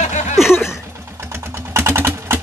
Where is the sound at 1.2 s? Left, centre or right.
Right.